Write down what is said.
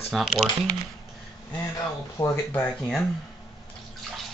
It's not working, and I will plug it back in.